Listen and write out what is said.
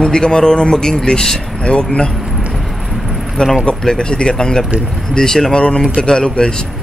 Kung hindi ka marunong mag-English, ay wag na. Huwag ka na mag-apply kasi di ka tanggapin. Hindi sila marunong mag-Tagalog, guys.